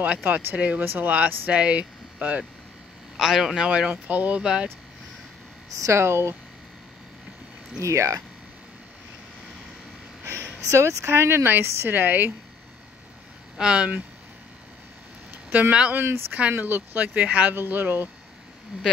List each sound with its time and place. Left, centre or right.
0.0 s speech: right
3.2 s a man's voice: centre
3.9 s speech: right
4.4 s speech: centre
5.8 s speech: right
7.8 s speech: right
10.2 s a sound: right
11.1 s speech: right
12.0 s speech: right
13.6 s a man's voice: centre
15.9 s speech: right
17.6 s speech: right